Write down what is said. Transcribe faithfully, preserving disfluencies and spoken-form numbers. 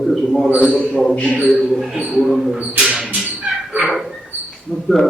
ಸುಮಾರು ಐವತ್ತು ಸಾವಿರ ಮೂಟೆ ಇರುವಷ್ಟು ಗೋಡನ್ ವ್ಯವಸ್ಥೆ ಮಾಡಿದ್ದೀವಿ. ಮತ್ತು.